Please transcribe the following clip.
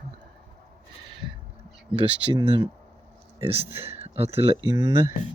Gościnnym jest o tyle inny.